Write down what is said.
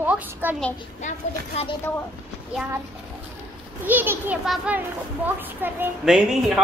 Wash करने। मैं आपको दिखा देता हूँ यहाँ, ये देखिए पापा वॉश कर रहे हैं। नहीं नहीं।